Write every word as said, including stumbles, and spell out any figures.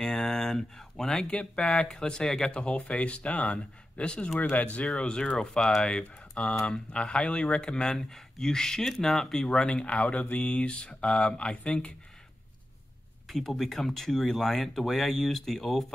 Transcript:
And when I get back, let's say I got the whole face done, this is where that zero zero five, um, I highly recommend, you should not be running out of these. Um, I think people become too reliant. The way I use the oh